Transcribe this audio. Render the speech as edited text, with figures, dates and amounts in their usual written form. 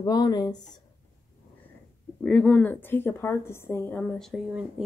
Bonus, we're going to take apart this thing. I'm going to show you in the